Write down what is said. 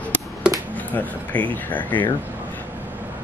Got some peas right here.